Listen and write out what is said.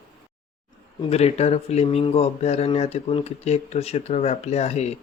Greater flamingo अभयारण्यात एकूण किती हेक्टर क्षेत्र व्यापले आहे?